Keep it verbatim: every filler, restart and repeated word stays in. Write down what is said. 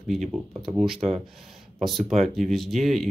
Минимум, потому что посыпают не везде. И.